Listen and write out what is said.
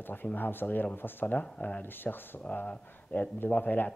في مهام صغيرة مفصلة للشخص، بالإضافة إلى.